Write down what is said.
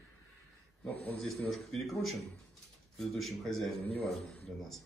Ну, он здесь немножко перекручен предыдущим хозяином, неважно для нас.